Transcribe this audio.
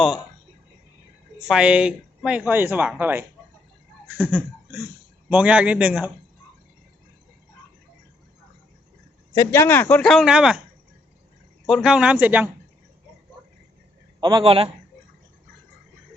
ไฟไม่ค่อยสว่างเท่าไหร่ มองยากนิดนึงครับ เสร็จยังอ่ะ คนเข้าห้องน้ำอ่ะ คนเข้าห้องน้ำเสร็จยัง ออกมาก่อนนะ